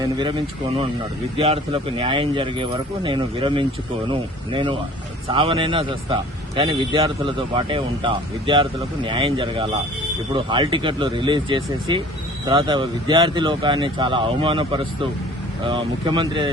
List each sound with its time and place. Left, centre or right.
0.0 s speech: centre